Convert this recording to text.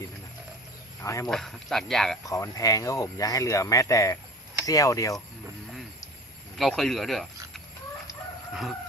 กินนะ เอาให้หมด สักอย่างอ่ะ ของมันแพงครับผมอย่าให้เหลือแม้แต่เสี้ยวเดียว เราเคยเหลือด้วยเหรอ?